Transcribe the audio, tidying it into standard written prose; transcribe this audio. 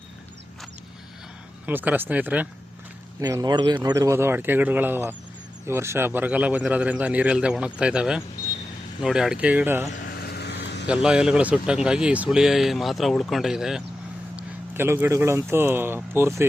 ನಮಸ್ಕಾರ ಸ್ನೇಹಿತರೆ, ನೀವು ನೋಡಿರ್ಬೋದು, ಅಡಿಕೆ ಗಿಡಗಳು ಈ ವರ್ಷ ಬರಗಾಲ ಬಂದಿರೋದ್ರಿಂದ ನೀರಿಲ್ಲದೆ ಒಣಗ್ತಾ ಇದ್ದಾವೆ. ನೋಡಿ, ಅಡಿಕೆ ಗಿಡ ಎಲ್ಲ ಎಲೆಗಳು ಸುಟ್ಟಂಗಾಗಿ ಸುಳಿ ಮಾತ್ರ ಉಳ್ಕೊಂಡಿದೆ. ಕೆಲವು ಗಿಡಗಳಂತೂ ಪೂರ್ತಿ.